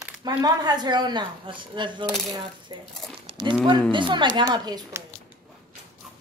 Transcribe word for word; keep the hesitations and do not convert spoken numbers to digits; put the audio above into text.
My mom has her own now. That's, that's the only thing I have to say. This one, this one, my grandma pays for it.